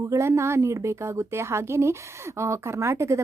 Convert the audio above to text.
ಗಳನ್ನು ನೀಡಬೇಕಾಗುತ್ತೆ. ಹಾಗೆಯೇ ಕರ್ನಾಟಕದ.